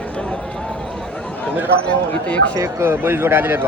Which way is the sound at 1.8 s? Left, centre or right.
Left.